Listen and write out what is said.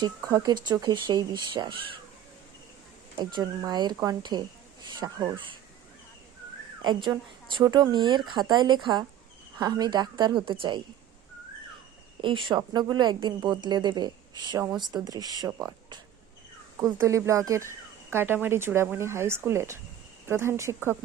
শিক্ষকের চোখে সেই বিশ্বাস, একজন মায়ের কণ্ঠে সাহস, একজন ছোট মেয়ের খাতায় লেখা আমি ডাক্তার হতে চাই। এই স্বপ্নগুলো একদিন বদলে দেবে সমস্ত দৃশ্যপট। কুলতলি ব্লকের কাটামারি চূড়ামণি হাই স্কুলের প্রধান শিক্ষক।